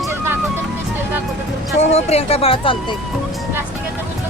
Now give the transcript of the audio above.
हो, प्रियंका बाळा, चालतंय. प्लास्टिक.